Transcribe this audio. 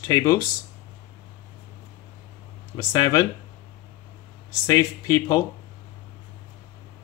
Tables. Number 7, save people.